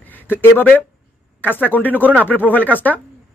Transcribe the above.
তো এভাবে কাজটা কন্টিনিউ করুন, আপনার প্রোফাইল কাজটা।